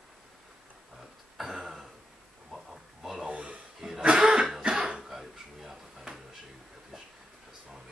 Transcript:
Hát valahol érezzük az ő munkájuk súlyát, a felelősségüket is, és ezt valami.